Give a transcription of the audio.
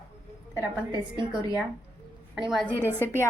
तर आपण टेस्टिंग करूया आणि माझी रेसिपी.